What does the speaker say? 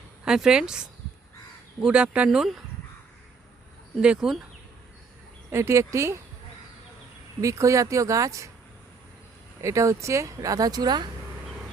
Hi friends, good afternoon. দেখুন, এটি একটি বৃক্ষজাতীয় গাছ, এটা হচ্ছে রাধাচূড়া।